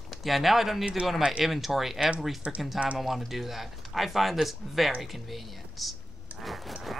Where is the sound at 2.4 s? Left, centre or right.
Right.